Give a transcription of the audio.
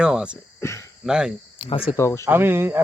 আছে নাই? আছে তো অবশ্যই। আমি।